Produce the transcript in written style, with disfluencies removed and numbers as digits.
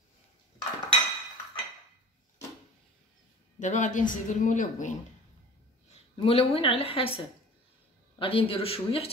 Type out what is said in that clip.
دابا غادي نزيدو الملون. الملون على حسب، غادي نديرو شوية.